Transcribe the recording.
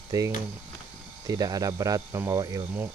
Penting tidak ada berat membawa ilmu.